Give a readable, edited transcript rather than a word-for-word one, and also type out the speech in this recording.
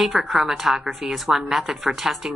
Paper chromatography is one method for testing.